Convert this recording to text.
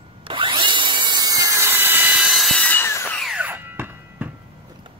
(no speech)